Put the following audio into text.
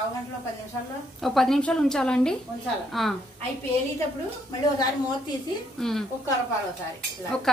పావు గంటలో 10 నిమిషాల్లో. ఒక 10 నిమిషాలు ఉంచాలండి. ఉంచాలి. అవి పేలేటప్పుడు మళ్ళీ ఒకసారి మూత తీసి ఒక కలపాలి ఒకసారి. ఒక.